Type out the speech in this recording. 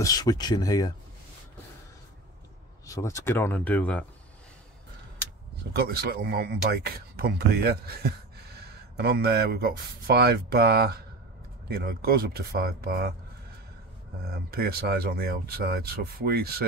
The switch in here. So let's get on and do that. So I've got this little mountain bike pump here, and on there we've got 5 bar, you know, it goes up to 5 bar, PSI's on the outside. So if we say